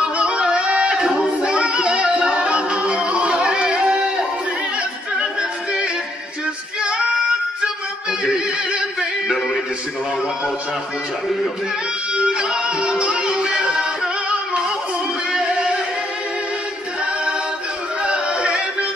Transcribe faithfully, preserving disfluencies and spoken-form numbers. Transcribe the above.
Okay. Mellow Angels sing along one more time from the top. Here we go.